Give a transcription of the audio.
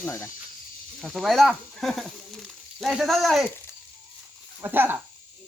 Nai ka. Sa bai la. Lai sa sa lai. Ma ta la.